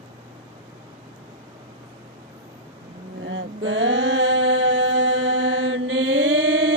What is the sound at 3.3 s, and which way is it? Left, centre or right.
Mantra, right.